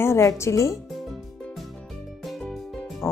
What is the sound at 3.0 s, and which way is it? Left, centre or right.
Music, left.